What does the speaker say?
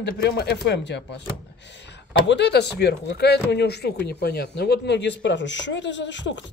До приема FM диапазона. А вот это сверху, какая-то у него штука непонятная. Вот многие спрашивают, что это за штука-то?